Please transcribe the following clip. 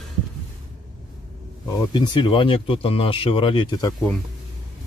Пенсильвания кто-то на «Шевролете» таком.